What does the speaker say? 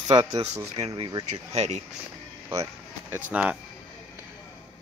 Thought this was going to be Richard Petty, but it's not.